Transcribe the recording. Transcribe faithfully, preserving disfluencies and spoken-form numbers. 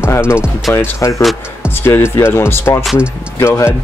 I have no complaints. Hyper, it's good. If you guys want to sponsor me, go ahead.